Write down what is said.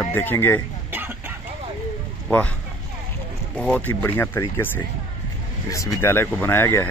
देखेंगे, वाह, बहुत ही बढ़िया तरीके से विश्वविद्यालय को बनाया गया है।